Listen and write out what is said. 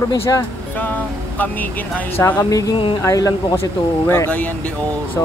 Probinsya? Sa Camiguin Island. Sa Camiguin Island po kasi ito uwi. Cagayan de Oro. So,